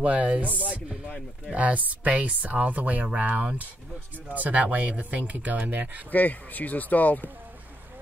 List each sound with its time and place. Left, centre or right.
0.0 s speech: right
6.1 s speech: left